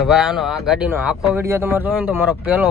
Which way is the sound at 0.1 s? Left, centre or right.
Centre.